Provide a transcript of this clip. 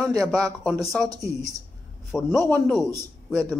Their back on the Southeast, for no one knows where the